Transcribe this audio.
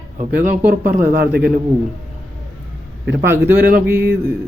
അപ്പോൾ പിന്നെ നമുക്ക് ഉറപ്പായിരുന്നു താഴത്തേക്ക് തന്നെ പോകും. പിന്നെ പകുതി വരെ നമുക്ക് ഈ